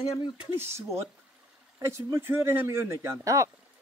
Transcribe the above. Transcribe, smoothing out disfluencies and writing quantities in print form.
Her er jo klissvåt. Jeg må kjøre hjem i unniken. Ja.